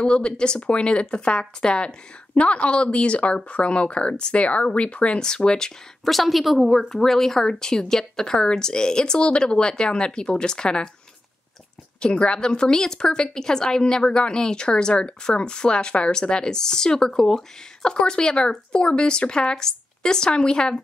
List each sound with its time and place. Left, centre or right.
0.0 s speech: left
6.0 s a woman's voice: centre
6.9 s speech: centre
12.0 s speech: left